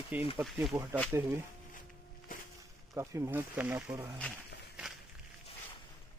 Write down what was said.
कि इन पत्तियों को हटाते हुए काफ़ी मेहनत करना पड़ रहा है।